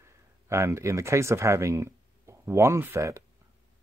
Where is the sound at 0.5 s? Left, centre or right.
Right.